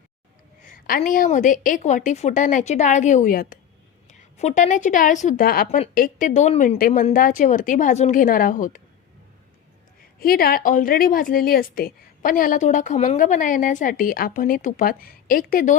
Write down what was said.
आणि यामध्ये 1 वाटी फुटाण्याची डाळ घेऊयात. फुटाण्याची डाळसुद्धा आपण 1 ते 2 मिनिटे मंद आचेवरती भाजून घेणार आहोत. ही डाळ ऑलरेडी भाजलेली असते, पण याला थोडा खमंगपणा येण्यासाठी आपण ही तुपात 1 ते 2